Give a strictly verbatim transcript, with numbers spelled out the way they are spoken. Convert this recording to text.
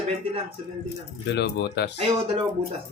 seventy lang, seventy lang. Dalawa butas. Ay, oh, dalawa butas.